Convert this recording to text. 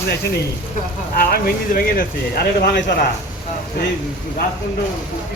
এসে নেই আর আমি ভেঙে ভেঙে যাচ্ছি, আর এটা ভাঙাই ছাড়া এই গাছ।